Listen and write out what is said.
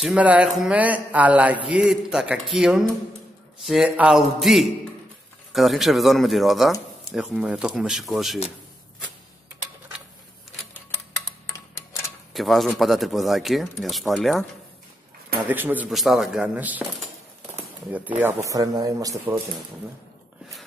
Σήμερα έχουμε αλλαγή τακακίων σε Audi. Καταρχήν ξεβιδώνουμε τη ρόδα. Το έχουμε σηκώσει και βάζουμε πάντα τρυποδάκι για ασφάλεια. Να δείξουμε τις μπροστά δαγκάνες, γιατί από φρένα είμαστε πρώτοι να πούμε.